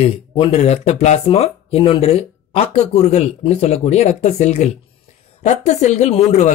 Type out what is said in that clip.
ஒன்று இரத்த பிளாஸ்மா, இன்னொன்று ஆக்கக்கூறுகள் அப்படின்னு சொல்லக்கூடிய இரத்த செல்கள். இரத்த செல்கள் மூன்று வகை.